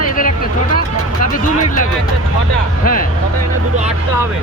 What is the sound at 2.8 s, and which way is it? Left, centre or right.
Music, left.